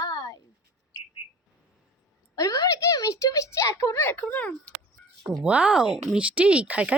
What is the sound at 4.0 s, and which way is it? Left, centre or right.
Speech, left.